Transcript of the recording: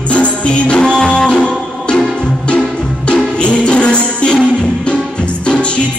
За спиной ветер осенний стучит.